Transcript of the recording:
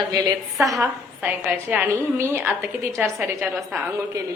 वाजलेले आहेत 6 सायंकाळचे आणि मी आता किती 4-4:30 वाजता आंघोळ केलेली.